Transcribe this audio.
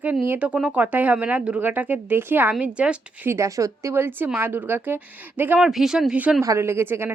নিয়ে তো কোনো কথাই হবে না। দুর্গাটাকে দেখে আমি জাস্ট ফিদা, সত্যি বলছি, মা দুর্গাকে দেখে আমার ভীষণ ভীষণ ভালো লেগেছে এখানে।